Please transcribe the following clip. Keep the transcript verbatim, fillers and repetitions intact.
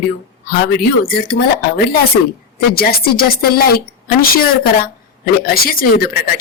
हा व्हिडिओ जर तुम्हाला आवडला असेल तर जास्तीत जास्त लाईक आणि शेअर करा आणि असेच विविध प्रकारचे.